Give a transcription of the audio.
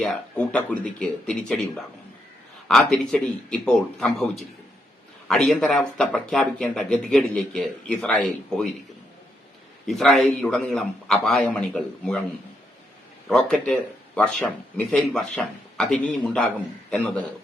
കൂട്ടക്കുരുതിക്ക് തിരിച്ചടിയുണ്ടാകുമെന്ന്. ആ തിരിച്ചടി ഇപ്പോൾ സംഭവിച്ചിരിക്കുന്നു. അടിയന്തരാവസ്ഥ പ്രഖ്യാപിക്കേണ്ട ഗതികേടിലേക്ക് ഇസ്രായേൽ പോയിരിക്കുന്നു. ഇസ്രായേലിലുടനീളം അപായമണികൾ മുഴങ്ങുന്നു. റോക്കറ്റ് വർഷം, മിസൈൽ വർഷം അതിനിയും ഉണ്ടാകും എന്നത്